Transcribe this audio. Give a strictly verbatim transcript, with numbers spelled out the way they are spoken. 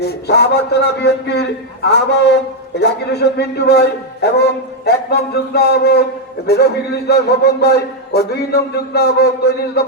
শাহবাগ থানা বিএনপির আহ্বায়ক জাকির হোসেন মিন্টু ভাই এবং এক নং যুগ্ম আহ্বায়ক রফিকুল ইসলাম স্বপন ভাই ও দুই নং যুগ্ম আহ্বায়ক তৈরি ইসলাম।